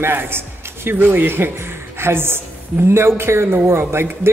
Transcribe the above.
Max, he really has no care in the world. Like,